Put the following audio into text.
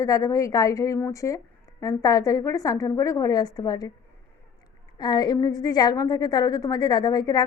দাদাভাই গাড়ি টাড়ি মুছে তাড়াতাড়ি করে স্নান টান করে ঘরে আসতে পারে। আর এমনি যদি জাগ না থাকে তাহলে তো তোমাদের দাদাভাইকে।